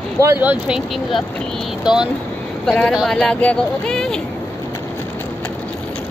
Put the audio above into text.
While you're drinking the tea, don't Para na maalaga ko. Okay.